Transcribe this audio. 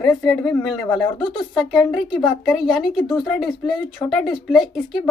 Refresh rate भी मिलने वाला है। और दोस्तों सेकेंडरी की बात करें यानी कि दूसरा डिस्प्ले, छोटा डिस्प्ले, इसकी।